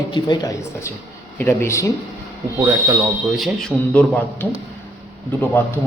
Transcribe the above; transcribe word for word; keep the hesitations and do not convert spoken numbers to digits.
Vitrified tiles আছে। এটা basin, উপরে একটা লব রয়েছে, সুন্দর বাথরুম, দুটো বাথরুম।